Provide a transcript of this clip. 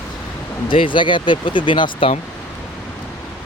যেই জায়গাতে প্রতিদিন আসতাম।